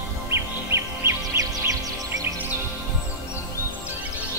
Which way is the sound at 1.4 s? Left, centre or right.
Right.